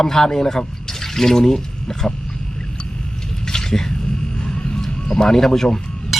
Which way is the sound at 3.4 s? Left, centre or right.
Centre.